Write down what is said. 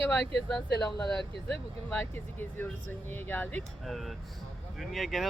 Merkezden selamlar herkese. Bugün merkezi geziyoruz. Ünye'ye geldik. Evet. Ünye genel